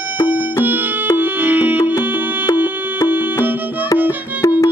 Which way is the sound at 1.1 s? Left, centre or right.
Right.